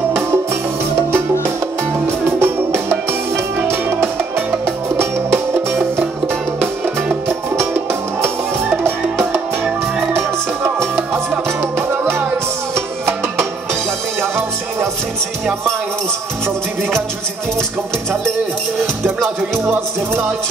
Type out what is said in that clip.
Yes, you know, as we have to open our eyes. Them in your house, in your streets, in your minds. From TV can't you see things completely. Them lie to you as them lie.